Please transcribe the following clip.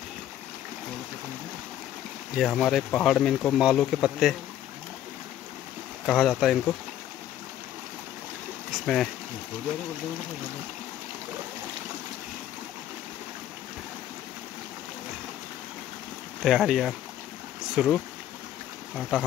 ये हमारे पहाड़ में इनको मालू के पत्ते कहा जाता है इनको। इसमें तैयारियां शुरू। आटा।